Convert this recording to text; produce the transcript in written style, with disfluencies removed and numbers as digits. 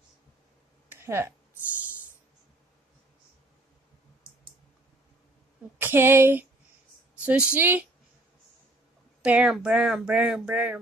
Pets. Okay. So see? Bam, bam, bam, bam.